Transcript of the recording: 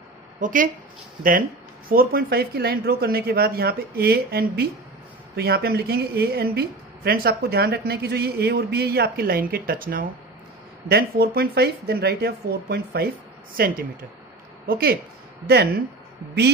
Okay, then 4.5 की line draw करने के बाद यहाँ पे A and B, तो यहाँ पे हम लिखेंगे A and B. Friends आपको ध्यान रखना है कि जो ये ए और बी है ये आपकी लाइन के टच ना हो। Then 4.5, then right है 4.5 centimetre. Okay, then B।